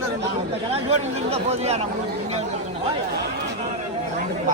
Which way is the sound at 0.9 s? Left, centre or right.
Centre.